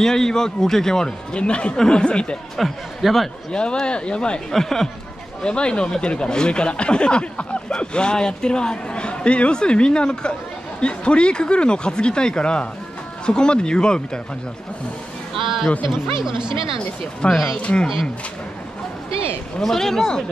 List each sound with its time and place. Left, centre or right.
0.0 s a man's voice: centre
1.3 s speech: left
2.5 s speech: centre
3.5 s speech: left
4.5 s a man's voice: centre
5.4 s speech: left
15.4 s speech: centre
17.2 s speech: left
19.6 s a man's voice: centre